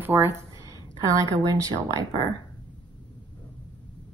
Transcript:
Forth, kind of like a windshield wiper.